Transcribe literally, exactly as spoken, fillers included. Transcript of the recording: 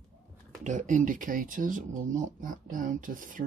The indicators will knock that down to three.